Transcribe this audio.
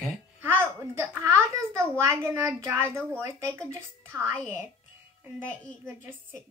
How does the wagoner drive the horse? They could just tie it, and he could just sit.